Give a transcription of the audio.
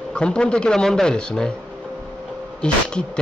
根本的な問題ですね。意識って。